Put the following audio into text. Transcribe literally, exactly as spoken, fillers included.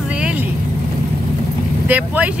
Ele. Depois de